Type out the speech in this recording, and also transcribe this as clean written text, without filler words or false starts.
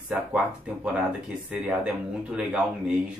A quarta temporada, que esse seriado é muito legal mesmo.